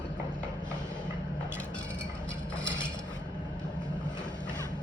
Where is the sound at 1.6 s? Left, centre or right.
Centre.